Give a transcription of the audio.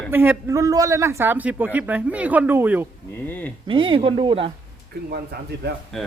เห็ดล้วนๆเลยนะ30กว่าคลิปเลยมีคนดูอยู่ นี่ มีคนดูนะ ครึ่งวัน 30 แล้ว